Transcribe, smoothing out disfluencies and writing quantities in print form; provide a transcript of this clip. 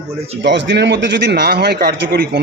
বলেছি। 10 দিনের মধ্যে যদি না হয় কার্যকরী কোনো।